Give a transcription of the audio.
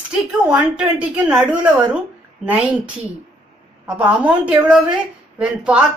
60க்கும் 120க்கும் நடுவில் வரும் 90. அப்போ அமௌண்ட் எவ்வளவு? When